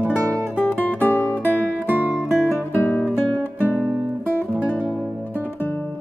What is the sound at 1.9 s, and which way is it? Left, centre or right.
Music, right.